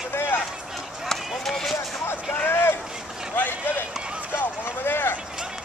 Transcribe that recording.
Over there. One more over there. Come on, Scotty. Right, you did it. Let's go. One over there.